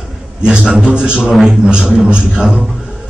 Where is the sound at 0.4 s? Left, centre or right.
Right.